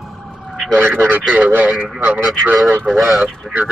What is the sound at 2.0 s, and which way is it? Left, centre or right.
Speech, right.